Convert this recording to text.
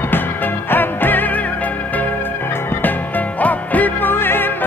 And billions of people in.